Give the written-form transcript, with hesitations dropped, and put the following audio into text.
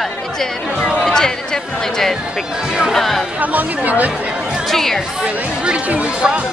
It did. It did. It definitely did. How long have you lived there? 2 years. Really? Where did you move from?